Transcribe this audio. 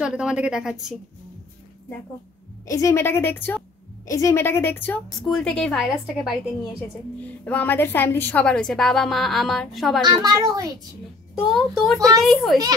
চলো তোমাদেরকে দেখাচ্ছি। দেখো, এই যে মেয়েটাকে দেখছো, এই যে মেয়েটাকে দেখছো, স্কুল থেকে এই ভাইরাসটাকে বাড়িতে নিয়ে এসেছে এবং আমাদের ফ্যামিলির সবার হয়েছে, বাবা মা আমার সবার। আমারও হয়েছিল। তো তোর থেকেই হয়েছে।